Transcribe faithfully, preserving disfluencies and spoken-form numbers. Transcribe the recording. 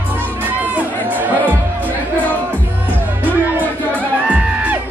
Hold on, let's go. Who do you want, Jaja?